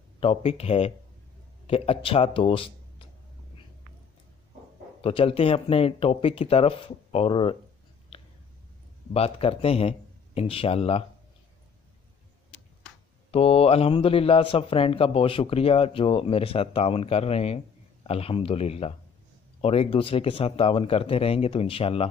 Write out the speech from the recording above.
Topic है कि अच्छा दोस्त। तो चलते हैं अपने टॉपिक की तरफ और बात करते हैं इंशाअल्लाह। तो अल्हम्दुलिल्लाह सब फ्रेंड का बहुत शुक्रिया जो मेरे साथ तावन कर रहे हैं, अल्हम्दुलिल्लाह, और एक दूसरे के साथ तावन करते रहेंगे तो इंशाअल्लाह।